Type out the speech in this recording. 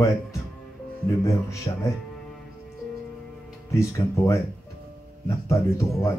Poète ne meurt jamais, puisqu'un poète n'a pas le droit.